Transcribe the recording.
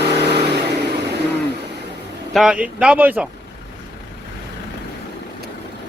자, 나와보이소.